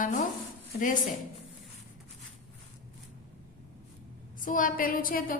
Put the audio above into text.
રહેશે. શું આપેલું છે? તો